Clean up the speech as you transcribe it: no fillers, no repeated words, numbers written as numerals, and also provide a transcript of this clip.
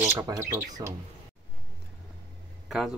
Colocar para reprodução. Caso